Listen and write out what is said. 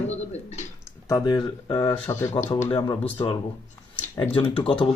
তাদের সাথে কথা বলে আমরা বুঝতে পারবো। একজন একটু কথা বলতে।